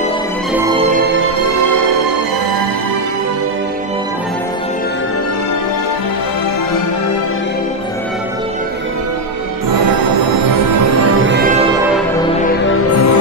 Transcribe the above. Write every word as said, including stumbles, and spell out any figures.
(no speech)